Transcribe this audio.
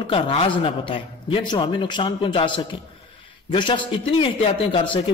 का राज ना बताए जिनसे हमें नुकसान पहुंचा सके। जो शख्स इतनी एहतियातें कर सके।